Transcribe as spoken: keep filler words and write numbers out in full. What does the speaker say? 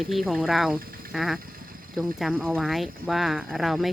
ที่ของเรานะคะ จงจำเอาไว้ว่าเราไม่